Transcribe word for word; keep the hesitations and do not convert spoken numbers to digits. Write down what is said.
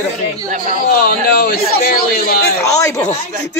Oh no, it's barely alive. His eyeball.